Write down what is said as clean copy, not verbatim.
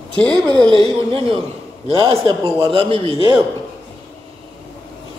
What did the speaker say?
Chévere, le digo, ñaño, gracias por guardar mi video.